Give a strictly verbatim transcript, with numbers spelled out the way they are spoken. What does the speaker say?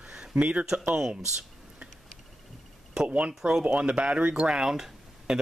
Meter to ohms. Put one probe on the battery ground.